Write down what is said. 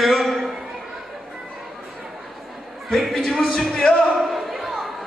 Pek bir cımız çıktı ya.